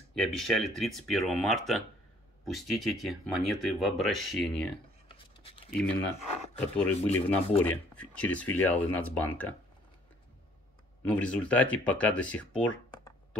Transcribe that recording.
И обещали 31 марта пустить эти монеты в обращение. Именно которые были в наборе через филиалы Нацбанка. Но в результате пока до сих пор.